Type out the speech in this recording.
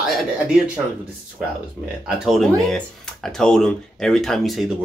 I did a challenge with the subscribers, man. I told him, man. I told him every time you say the word.